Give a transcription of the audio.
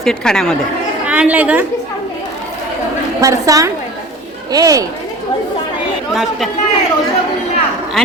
Biscuit खाण्यामध्ये काय आणलंय ग? फरसाण ए नाश्ता.